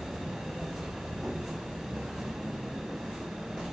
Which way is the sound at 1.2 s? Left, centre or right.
Centre.